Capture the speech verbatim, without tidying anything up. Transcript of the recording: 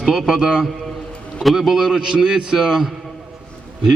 Листопада, коли була річниця.